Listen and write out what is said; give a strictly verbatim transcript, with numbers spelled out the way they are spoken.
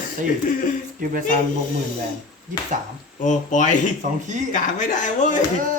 ตีสกิลเบซันบวกหมื่นแวนยี่สิบสาม โอ้ปล่อย สองขี้ กลางไม่ได้เว้ย เอ